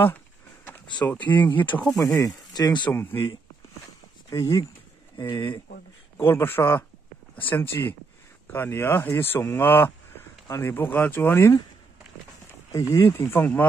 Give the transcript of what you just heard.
Sawhthing hi tha khawp mai hei cheng 20 hei hi kawlbahra a sen chi kha a ni a, hei hi 50 a ni bawk a, chuanin hei hi thingfanghma.